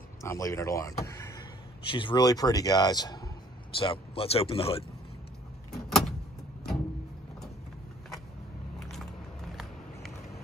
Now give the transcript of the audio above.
I'm leaving it alone. She's really pretty, guys. So let's open the hood.